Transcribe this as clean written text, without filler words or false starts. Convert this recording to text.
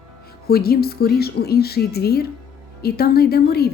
Ходім скоріш у інший двір, і там найдемо рівень.